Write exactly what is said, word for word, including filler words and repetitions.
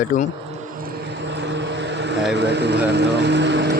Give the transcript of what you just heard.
Two highway two.